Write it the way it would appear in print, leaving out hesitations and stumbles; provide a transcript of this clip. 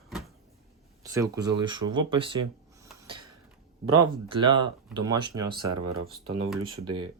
Ссылку залишу в описі. Брав для домашнього сервера. Встановлю сюди.